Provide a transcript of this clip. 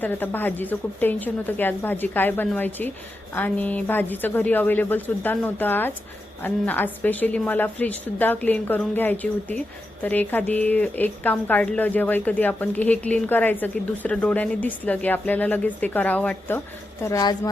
तर आता भाजीचं खूप टेन्शन होतं की आज भाजी काय बनवायची आणि भाजीचं घरी अवेलेबलसुद्धा नव्हतं आज. आणि आज स्पेशली मला फ्रीजसुद्धा क्लीन करून घ्यायची होती. तर एखादी एक काम काढलं जेव्हाही कधी आपण की हे क्लीन करायचं की दुसरं डोळ्याने दिसलं की आपल्याला लगेच ते करावं वाटतं. तर आज.